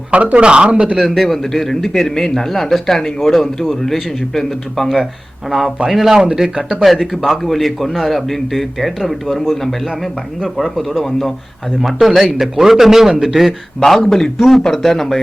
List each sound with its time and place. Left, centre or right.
0.1 s speech: right
1.0 s speech: centre
5.5 s speech: centre
6.8 s speech: centre
10.6 s speech: centre
13.7 s speech: centre